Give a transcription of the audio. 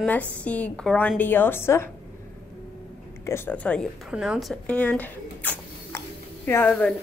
MSC Grandiosa. Guess that's how you pronounce it. And we have an